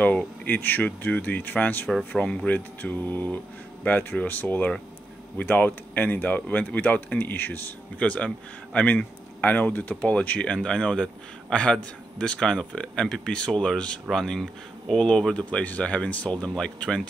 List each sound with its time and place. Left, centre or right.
0.0 s speech: left